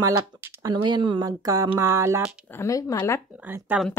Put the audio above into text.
Malat, ano mo yan, magkamalat, ano yun, malat? Ay, taranta.